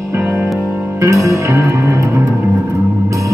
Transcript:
(no speech)